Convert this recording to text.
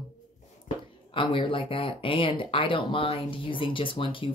I'm weird like that. And I don't mind using just one cube.